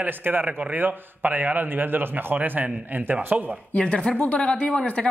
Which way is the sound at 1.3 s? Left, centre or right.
Right.